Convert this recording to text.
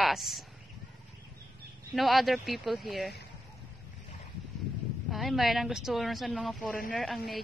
Us. No other people here. Ay, may nang gusto sa mga foreigner ang nature.